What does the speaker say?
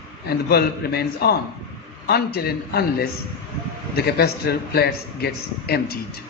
and the bulb remains on until and unless the capacitor plates gets emptied.